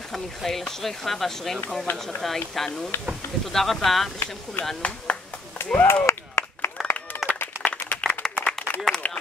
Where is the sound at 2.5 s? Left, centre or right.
Centre.